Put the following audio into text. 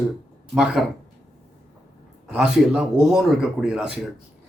மகரம் ராசியெல்லாம் ஓஹோன்னு இருக்கக்கூடிய ராசிகள்.